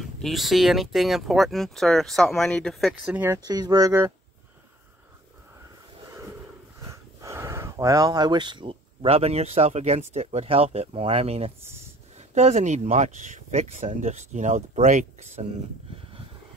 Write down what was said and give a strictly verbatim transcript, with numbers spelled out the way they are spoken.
Do you see anything important or something I need to fix in here, Cheeseburger? Well, I wish rubbing yourself against it would help it more. I mean, it's, it doesn't need much fixing, just, you know, the brakes and